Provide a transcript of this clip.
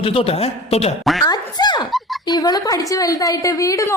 തോറ്റ തോറ്റ. അച്ഛാ, ഇവള് പഠിച്ചു വലുതായിട്ട് വീട്.